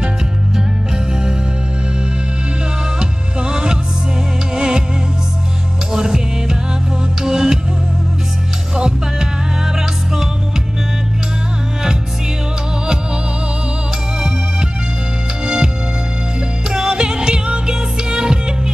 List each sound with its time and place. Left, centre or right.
3.0 s music: right
5.9 s music: centre
8.7 s music: centre
15.4 s music: centre
16.7 s music: centre